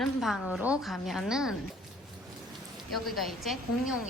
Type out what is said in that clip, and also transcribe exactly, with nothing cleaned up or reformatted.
다른 방으로 가면은 여기가 이제 공용.